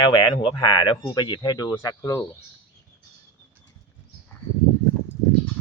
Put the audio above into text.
แหวนหัวผ่าแล้วครูไปหยิบให้ดูสักครู่